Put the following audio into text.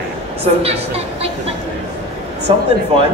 So Smash that like button. Something fun.